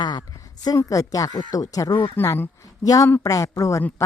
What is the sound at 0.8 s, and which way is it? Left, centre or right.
Speech, left.